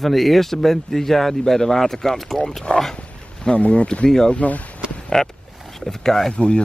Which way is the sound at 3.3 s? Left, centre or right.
Left.